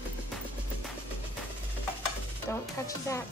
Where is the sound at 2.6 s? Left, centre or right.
Centre.